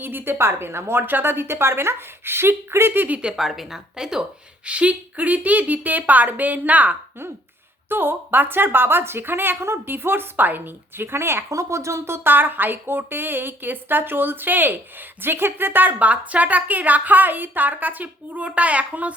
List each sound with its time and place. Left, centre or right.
0.0 s a woman's voice: right
1.0 s a woman's voice: right
3.3 s speech: centre
4.6 s a woman's voice: right
7.9 s a woman's voice: right
11.4 s speech: right
12.3 s a woman's voice: right